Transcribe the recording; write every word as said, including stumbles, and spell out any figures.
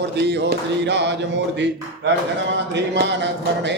मूर्ती हो श्रीराजमूर्ती दर्शन मात्री मानस्मरणे.